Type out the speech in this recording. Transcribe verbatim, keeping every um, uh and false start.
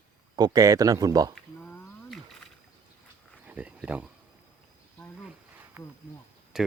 โกแกตอนนั้นพุ่นบ่ นั่น เด้พี่น้อง ใส่รถเกิดหมวก